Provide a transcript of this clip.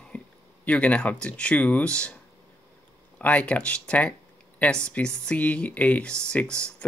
You're gonna have to choose iCatch Tech SPC A630.